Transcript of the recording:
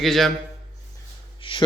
Çekeceğim.